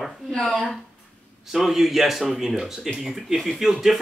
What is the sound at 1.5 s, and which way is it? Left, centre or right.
A man's voice, centre.